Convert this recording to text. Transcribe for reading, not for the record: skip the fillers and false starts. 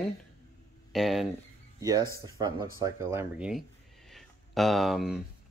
And yes, the front looks like a Lamborghini.